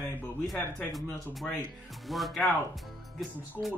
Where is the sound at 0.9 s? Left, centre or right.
Centre.